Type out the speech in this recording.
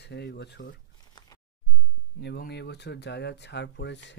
এই বছর। এবং এবছর যা যা ছাড় পড়েছে।